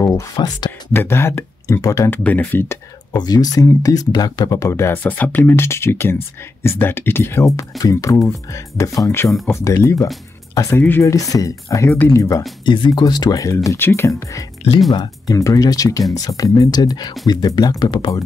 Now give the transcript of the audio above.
Faster. The third important benefit of using this black pepper powder as a supplement to chickens is that it helps to improve the function of the liver. As I usually say, a healthy liver is equals to a healthy chicken. Liver in broiler chicken supplemented with the black pepper powder.